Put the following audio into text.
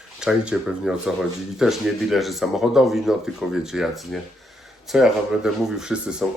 Czajcie pewnie, o co chodzi. I też nie dealerzy samochodowi, no tylko wiecie jacy, nie? Co ja wam będę mówił, wszyscy są.